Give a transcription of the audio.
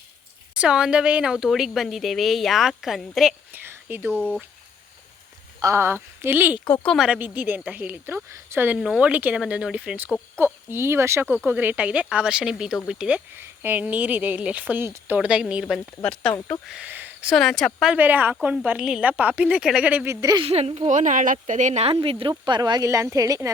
So on the way ನಾವು ತೋಡಿಗೆ ಬಂದಿದ್ದೇವೆ. ಯಾಕಂದರೆ ಇದು ಇಲ್ಲಿ ಕೊಕ್ಕೋ ಮರ ಬಿದ್ದಿದೆ ಅಂತ ಹೇಳಿದರು. ಸೊ ಅದನ್ನು ನೋಡಲಿಕ್ಕೆ ಬಂದು ನೋಡಿ ಫ್ರೆಂಡ್ಸ್, ಕೊಕ್ಕೋ ಈ ವರ್ಷ ಕೊಕ್ಕೋ ಗ್ರೇಟ್ ಆಗಿದೆ, ಆ ವರ್ಷನೇ ಬಿದ್ದೋಗ್ಬಿಟ್ಟಿದೆ. ಆ್ಯಂಡ್ ನೀರಿದೆ ಇಲ್ಲಿ, ಫುಲ್ ದೊಡ್ಡದಾಗಿ ನೀರು ಬರ್ತಾ ಉಂಟು. ಸೊ ನಾನು ಚಪ್ಪಲ್ ಬೇರೆ ಹಾಕ್ಕೊಂಡು ಬರಲಿಲ್ಲ, ಪಾಪಿಂದ ಕೆಳಗಡೆ ಬಿದ್ದರೆ ನನ್ನ ಫೋನ್ ಹಾಳಾಗ್ತದೆ, ನಾನು ಬಿದ್ದರೂ ಪರವಾಗಿಲ್ಲ ಅಂಥೇಳಿ.